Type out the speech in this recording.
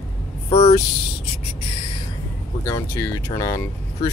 First, we're going to turn on cruise